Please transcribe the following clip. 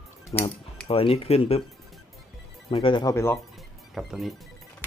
นะครับพออันนี้ขึ้นปุ๊บ มันก็จะเข้าไปล็อกกับตัวนี้